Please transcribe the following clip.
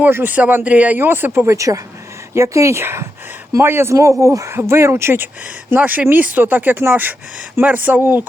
Знаходжуся в Андрія Йосиповича, який має змогу виручити наше місто, так як наш мер Саул.